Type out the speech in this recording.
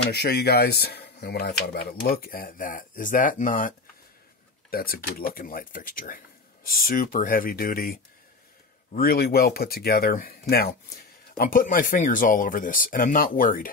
I'm going to show you guys and what I thought about it. Look at that. Is that not, that's a good looking light fixture. Super heavy duty, really well put together. Now, I'm putting my fingers all over this and I'm not worried.